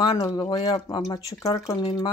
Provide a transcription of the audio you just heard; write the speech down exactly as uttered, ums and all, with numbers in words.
Manos, lo voy a, a machucar con mi mano.